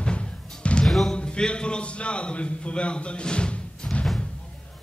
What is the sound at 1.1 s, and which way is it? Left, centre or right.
A man's voice, centre.